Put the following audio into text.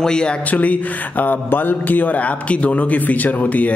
ये actually bulb की और ऐप की दोनों की फीचर होती है।